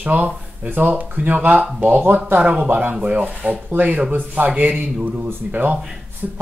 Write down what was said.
그렇죠? 그래서 그녀가 먹었다라고 말한 거예요. A plate of spaghetti noodles니까요.